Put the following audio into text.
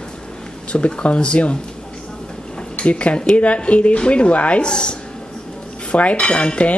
to be consumed. You can either eat it with rice, fried plantain.